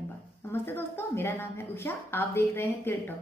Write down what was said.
नमस्ते दोस्तों, मेरा नाम है उषा, आप देख रहे हैं तिल टॉक।